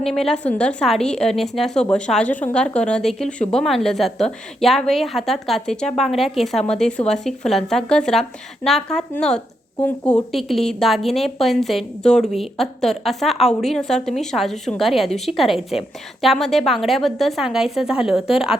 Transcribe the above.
पौर्णिमेला सुंदर साडी नेसण्यासोबत साजशृंगार करणं देखील शुभ मानलं जातं. यावेळी हातात काचेच्या बांगड्या, केसामध्ये सुवासिक फुलांचा गजरा, नाकात नथ, कुंकू, टिकली, दागिने, पैंजण, जोडवी, अत्तर असा आवडीनुसार तुम्ही साजशृंगार या दिवशी करायचे. त्यामध्ये बांगड्याबद्दल सांगायचं झालं तर.